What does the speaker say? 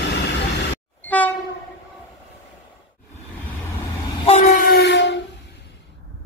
(no speech)